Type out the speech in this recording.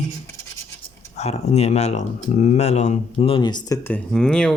Nie, melon. Melon, no niestety nie.